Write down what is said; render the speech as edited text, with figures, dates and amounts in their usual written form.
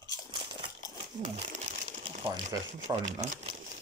That's quite interesting. I didn't know.